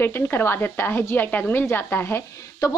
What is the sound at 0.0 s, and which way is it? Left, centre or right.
Speech, left.